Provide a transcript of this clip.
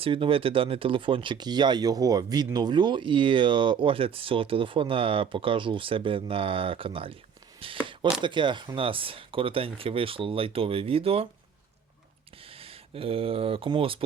Відновити даний телефончик, я його відновлю і огляд цього телефона покажу у себе на каналі. Ось таке у нас коротеньке вийшло лайтове відео. Кому